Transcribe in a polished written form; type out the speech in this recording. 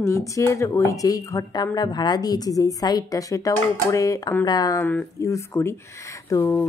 নিচের ওই যেই ঘরটা আমরা ভাড়া দিয়েছি, যেই সাইডটা, সেটাও ওপরে আমরা ইউজ করি। তো।